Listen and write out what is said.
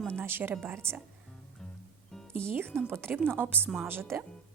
Наші реберця. Їх нам потрібно обсмажити.